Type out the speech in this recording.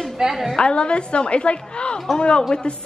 Better. I love it so much. It's like, oh my god, with the